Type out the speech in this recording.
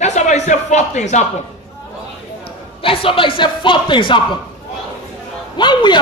Tell somebody, say four things happen. Tell somebody, say four things happen. When we are